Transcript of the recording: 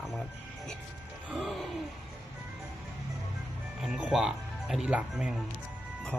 ครับ อันขวาอดิลักแม่ง